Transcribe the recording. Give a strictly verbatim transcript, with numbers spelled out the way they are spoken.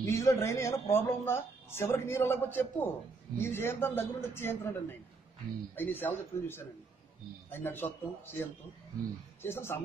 మీలో డ్రైన్ ఏమైనా ప్రాబ్లం ఉందా, చివరికి నీరు అలాగ చెప్పు, నేను చేయంతాను దగ్గర నుండి వచ్చి చేయంతానండి నేను. ఆయన సేవ చెప్తూ చూశానండి. ఆయన నడిచొత్తం చేయంతం చేసిన.